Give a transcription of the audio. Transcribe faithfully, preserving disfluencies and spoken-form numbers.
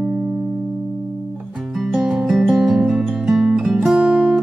(no speech)